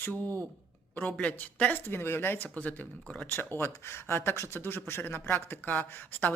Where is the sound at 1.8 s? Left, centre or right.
Left.